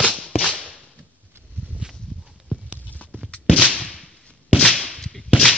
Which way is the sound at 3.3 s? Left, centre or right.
Left.